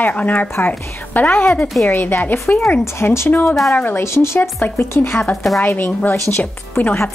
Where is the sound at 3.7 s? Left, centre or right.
Left.